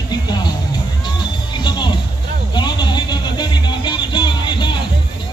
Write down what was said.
Aquí estamos saludando a la gente de Técnica, bacano, chaval, ahí está.